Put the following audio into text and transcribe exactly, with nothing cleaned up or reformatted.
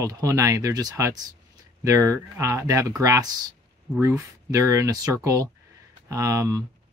Honai. They're just huts. They're uh, they have a grass roof. They're in a circle. Um,